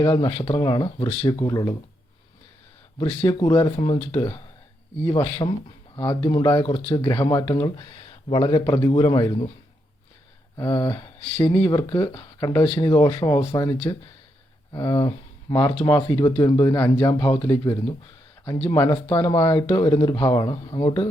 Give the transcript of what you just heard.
നക്ഷത്രങ്ങളാണ് വൃശ്ചികക്കൂറിലുള്ളത്. വൃശ്ചികക്കൂറുകാരെ സംബന്ധിച്ചിട്ട് ഈ വർഷം ആദ്യമുണ്ടായ കുറച്ച് ഗ്രഹമാറ്റങ്ങൾ വളരെ പ്രതികൂലമായിരുന്നു. ശനി ഇവർക്ക് കണ്ടകശനി ദോഷം അവസാനിച്ച് മാർച്ച് മാസം 29-ന് അഞ്ചാം ഭാവത്തിലേക്ക് വരുന്നു. 5 മനസ്ഥാനമായിട്ട് വരുന്നൊരു ഭാവമാണ്. അങ്ങോട്ട്.